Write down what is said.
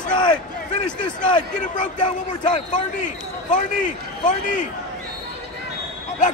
Ride. Finish this ride. Get it broke down one more time. Far knee, far knee, far knee. Back.